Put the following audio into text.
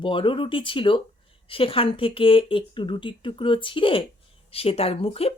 বড় রুটি ছিল, সেখান থেকে একটু রুটির টুকরো ছিঁড়ে সে তার মুখে।